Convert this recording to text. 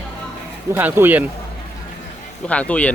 อยู่ข้างตู้เย็น อยู่ข้างตู้เย็น